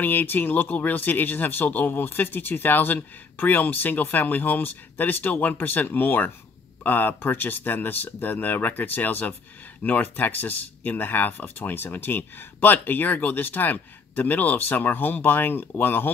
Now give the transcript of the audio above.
2018, local real estate agents have sold almost 52,000 pre-owned single-family homes. That is still 1% more purchased than the record sales of North Texas in the half of 2017. But a year ago this time, the middle of summer, home buying, while the home